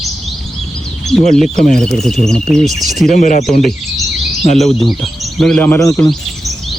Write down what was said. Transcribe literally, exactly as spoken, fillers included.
ഈ വള്ളിയൊക്കെ മേലെ എടുത്ത് വെച്ച് കൊടുക്കണം. അപ്പോൾ ഈ സ്ഥിരം വരാത്തതുകൊണ്ടേ നല്ല ബുദ്ധിമുട്ടാണ്. ഇതല്ലേ അമര നിൽക്കണ്.